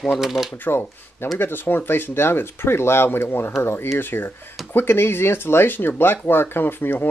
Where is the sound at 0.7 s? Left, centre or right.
Left.